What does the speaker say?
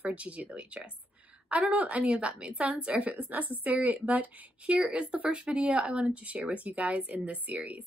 For Gigi the Waitress. I don't know if any of that made sense or if it was necessary, but here is the first video I wanted to share with you guys in this series.